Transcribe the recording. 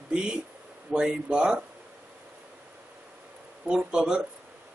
B y bar whole power.